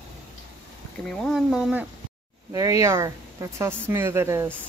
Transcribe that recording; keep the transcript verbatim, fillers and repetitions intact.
Give me one moment. There you are. That's how smooth it is.